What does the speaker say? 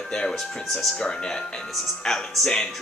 There was Princess Garnet, and this is Alexandra.